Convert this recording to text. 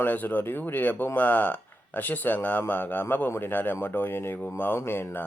လဲဆိုတော့ဒီဥပဒေရဲ့ပုံမှန်85မှာကမှတ်ပုံမတင်ထားတဲ့မော်တော်ယာဉ်တွေကိုမောင်းနှင်တာ။